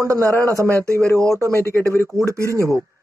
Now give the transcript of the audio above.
കൊണ്ട് നിറയണ സമയത്ത് ഇവർ ഓട്ടോമാറ്റിക്കായിട്ട് ഇവർ കൂട് പിരിഞ്ഞു പോകും.